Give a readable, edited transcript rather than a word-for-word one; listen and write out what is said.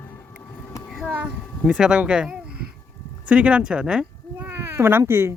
মিশা কথা ওকে চুরি করে আনছো না? তোমার নাম কি?